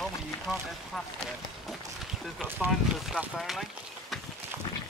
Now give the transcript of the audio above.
Normally you can't go past this. So it's got a sign that says staff only.